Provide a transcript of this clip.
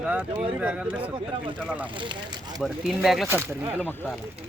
तीन बॅगाला 70 क्विंटल आला. बरं, तीन बॅगला 70 क्विंटल मक्का आला.